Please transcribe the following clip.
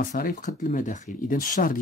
المصاريف قد المداخل. إذا الشهر.